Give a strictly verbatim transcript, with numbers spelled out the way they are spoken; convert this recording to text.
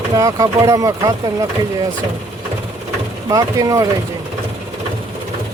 એટલે આખા પડામાં ખાતર નખી જાય અસલ, બાકી ન રહી જાય.